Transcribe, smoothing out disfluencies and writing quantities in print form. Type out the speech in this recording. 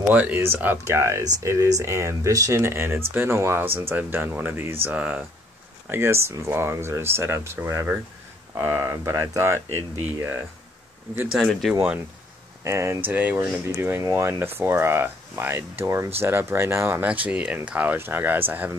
What is up, guys? It is Ambition, and it's been a while since I've done one of these, I guess, vlogs or setups or whatever. But I thought it'd be a good time to do one. And today we're going to be doing one for my dorm setup right now. I'm actually in college now, guys. I haven't